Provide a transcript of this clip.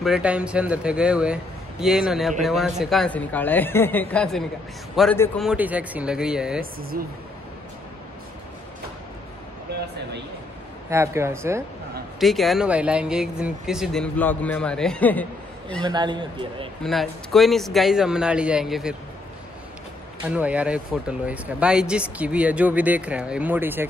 बड़े टाइम से अंदर थे गए हुए। ये इन्होंने अपने वहाँ से कहाँ से निकाला है, कहाँ से निकाला। और देखो मोटी सेक्सी लग रही है। है आपके पास? ठीक है, अनु भाई लाएंगे एक दिन किसी दिन ब्लॉग में हमारे। मनाली में होती है। मनाली कोई नहीं गाइस, हम मनाली जाएंगे फिर। अनु भाई यार एक फोटो लो इसका भाई, जिसकी भी है जो भी देख रहा है भाई, मोटी।